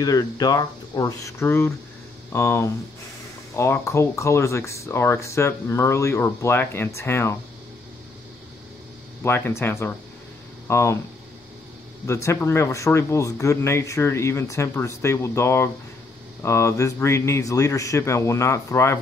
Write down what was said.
Either docked or screwed. All coat colors are except Merly or black and tan. Black and tan, sorry. The temperament of a Shortie Bull is good-natured, even-tempered, stable dog. This breed needs leadership and will not thrive.